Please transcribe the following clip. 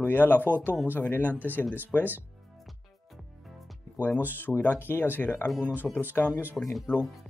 Fluida la foto, vamos a ver el antes y el después. Podemos subir aquí, hacer algunos otros cambios, por ejemplo,